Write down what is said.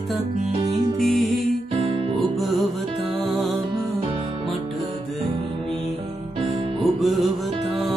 ඉඳී ඔබව තාම මටද හිමි, ඔබව.